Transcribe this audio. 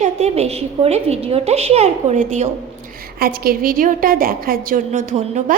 সাথে বেশি করে ভিডিওটা শেয়ার করে দিও। আজকের ভিডিওটা দেখার জন্য ধন্যবাদ।